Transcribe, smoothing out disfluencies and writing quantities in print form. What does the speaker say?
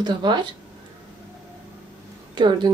Da var. Gördüğünüz.